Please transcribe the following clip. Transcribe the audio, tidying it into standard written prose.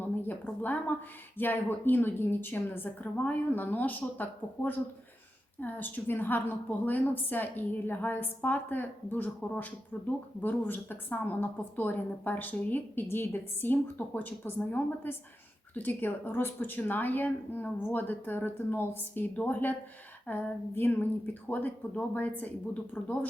Не є проблема. Я його іноді нічим не закриваю, наношу, так походжу, щоб він гарно поглинувся, і лягаю спати. Дуже хороший продукт. Беру вже так само на повторі не перший рік. Підійде всім, хто хоче познайомитись, хто тільки розпочинає вводити ретинол в свій догляд. Він мені підходить, подобається і буду продовжувати.